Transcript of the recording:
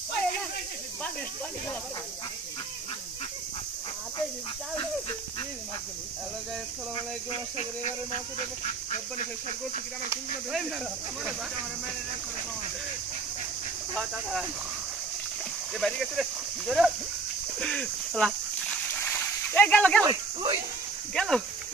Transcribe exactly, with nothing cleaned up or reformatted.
Hello guys, আসসালামু আলাইকুম। আশা করি এবারে মাছ উঠে সব ফেসার করছি কি আমার কোন এ বাইরে গেছে রে। এই গেল গেল গেল।